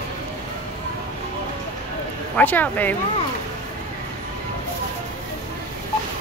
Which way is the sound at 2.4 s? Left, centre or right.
Centre.